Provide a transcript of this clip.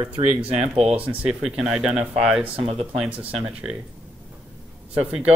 Three examples and see if we can identify some of the planes of symmetry. So if we go